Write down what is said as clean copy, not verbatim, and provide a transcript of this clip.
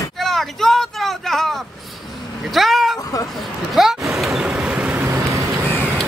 चला खिंचवाओ तेरा जहाज, खिंचवाओ खिंचवाओ।